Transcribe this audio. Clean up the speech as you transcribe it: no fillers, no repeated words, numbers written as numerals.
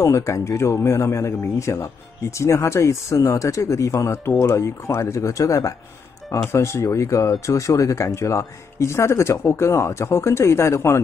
动的感觉就没有那么样的一个明显了。以及呢，它这一次呢，在这个地方呢多了一块的这个遮盖板啊，算是有一个遮羞的一个感觉了。以及它这个脚后跟啊，脚后跟这一带的话呢。